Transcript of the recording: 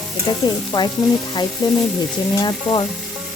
এটাকে কয়েক minute high ফ্লেমে ভেজে নেওয়ার পর।